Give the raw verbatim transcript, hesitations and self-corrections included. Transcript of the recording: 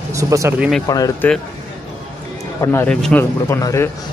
Super star remake படம் எடுத்து பண்ணார், விஷ்ணுவர்தன் கூட பண்ணார்.